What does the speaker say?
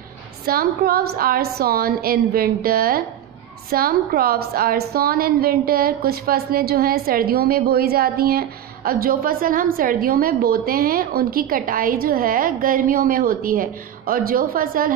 Some crops are sown in winter. Some crops are sown in winter. कुछ फसलें जो हैं सर्दियों में बोई जाती हैं। अब जो फसल हम सर्दियों में बोते हैं उनकी कटाई जो है गर्मियों में होती है और जो फसल।